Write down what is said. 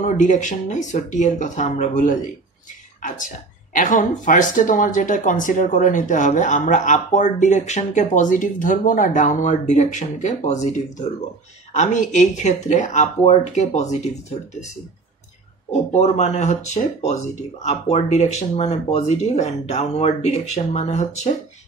Direction নেই, so টি এর কথা আমরা ভুলে যাই। আচ্ছা, এখন ফার্স্টে তোমার যেটা কনসিডার করে নিতে হবে, আমরা আপওয়ার্ড ডিরেকশনকে পজিটিভ ধরবো না ডাউনওয়ার্ড ডিরেকশনকে পজিটিভ ধরবো। আমি এই ক্ষেত্রে আপওয়ার্ডকে পজিটিভ ধরতেছি। ওপর মানে হচ্ছে positive, upward direction মানে positive and downward direction মানে হচ্ছে